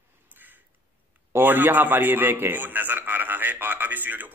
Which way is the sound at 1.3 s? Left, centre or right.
Right.